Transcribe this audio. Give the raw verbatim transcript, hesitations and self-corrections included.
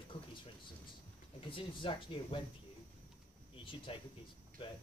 Cookies, for instance. And considering this is actually a web view, you should take cookies, but.